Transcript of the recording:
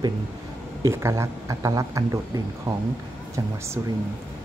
เป็น เอกลักษณ์อัตลักษณ์อันโดดเด่นของจังหวัดสุรินทร์